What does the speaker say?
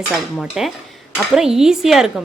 சாப்பிட மாட்டேன். அப்புறம் ஈஸியாக இருக்கும்.